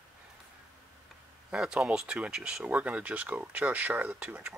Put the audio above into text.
That's almost 2 inches, so we're going to just go just shy of the 2-inch mark.